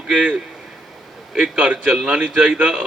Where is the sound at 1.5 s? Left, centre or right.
Right.